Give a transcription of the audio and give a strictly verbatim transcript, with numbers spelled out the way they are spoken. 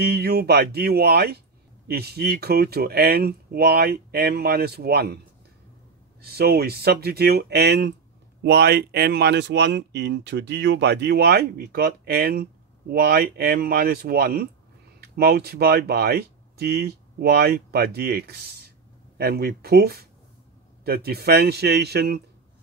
Du by dy is equal to n y m minus one. So we substitute n y m minus one into du by dy. We got n y m minus one multiplied by dy by dx. And we prove the differentiation.